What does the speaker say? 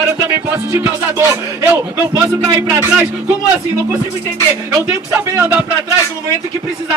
Eu também posso te causar dor. Eu não posso cair pra trás. Como assim? Não consigo entender. Eu tenho que saber andar pra trás no momento que precisar.